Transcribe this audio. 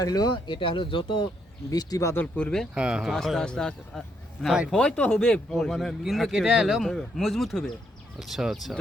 হলো এটা হলো যত বৃষ্টি বাদল পড়বে হ্যাঁ হ্যাঁ আস্তে আস্তে আস্তে না, ক্ষয় তো হবে, মানে কিন্তু এটা হলো মজবুত হবে। আচ্ছা আচ্ছা।